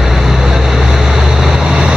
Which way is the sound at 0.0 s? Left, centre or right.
Centre.